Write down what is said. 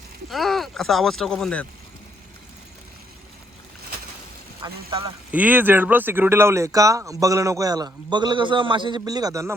असा आवाज टाकू पण द्यात. आणि चला. ही Z+ security लावले का बगलं नको याला. बगलं कसं माशांची पिल्ली खातात ना.